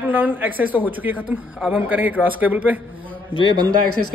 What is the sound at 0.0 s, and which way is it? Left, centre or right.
A man's voice, centre.